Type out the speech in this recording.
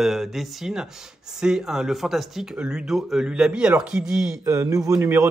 Dessine, c'est le fantastique Ludo Lullaby. Alors qui dit nouveau numéro